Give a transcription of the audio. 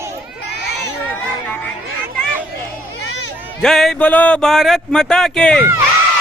ಜೈ ಬೋಲೋ ಭಾರತ್ ಮಾತಾ ಕಿ.